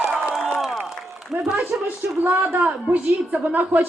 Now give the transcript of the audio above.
Ми бачимо, що влада боїться, вона хоче.